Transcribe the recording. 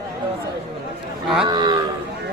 হ্যাঁ।